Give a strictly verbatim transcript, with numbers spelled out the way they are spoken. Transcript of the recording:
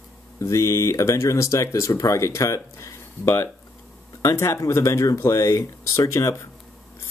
The Avenger in this deck, this would probably get cut, but untapping with Avenger in play, searching up